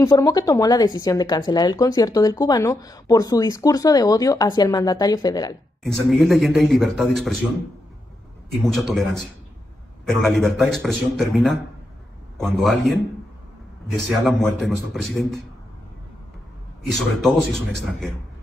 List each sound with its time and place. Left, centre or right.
0.0 s speech: centre
6.0 s speech: centre
8.6 s speech: centre
10.0 s speech: centre
14.0 s speech: centre
16.8 s speech: centre